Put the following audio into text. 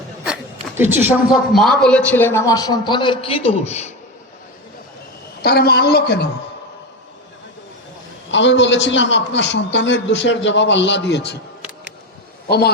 কিছু সংখ্যক মা বলেছিলেন, আমার সন্তানের কি দোষ, তারা মারল কেন? আমি বলেছিলাম, আপনার সন্তানের দোষের জবাব আল্লাহ দিয়েছে। ওমা।